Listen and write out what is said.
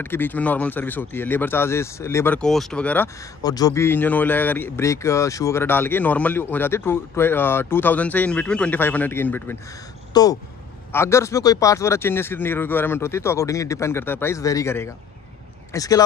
के बीच में normal service होती है। Labour charges, labour cost वगैरह और जो भी इंजन ऑयल है, अगर ब्रेक शू वगैरह डाल के नॉर्मली हो जाती है 2000 से इन बिटवीन, 2500 के इन बिटवीन। तो अगर उसमें कोई पार्ट्स वगैरह चेंजेस की रिक्वायरमेंट होती है तो अकॉर्डिंगली डिपेंड करता है, प्राइस वेरी करेगा। इसके अलावा।